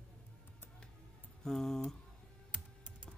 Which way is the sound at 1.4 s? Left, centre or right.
Centre.